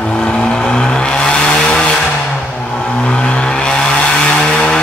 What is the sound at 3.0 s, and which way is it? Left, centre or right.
Vehicle, centre.